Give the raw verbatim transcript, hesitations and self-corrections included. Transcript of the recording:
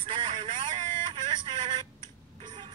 Store. No, you're stealing.